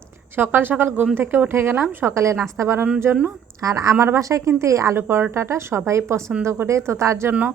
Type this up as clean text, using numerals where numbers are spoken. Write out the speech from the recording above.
সকাল সকাল ঘুম থেকে উঠে গেলাম সকালে নাস্তা বানানোর জন্য। আর আমার বাসায় কিন্তু এই আলু পরোটাটা সবাই পছন্দ করে, তো তার জন্য।